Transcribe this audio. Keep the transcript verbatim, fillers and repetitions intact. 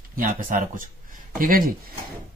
यहाँ पे सारा कुछ, ठीक है जी।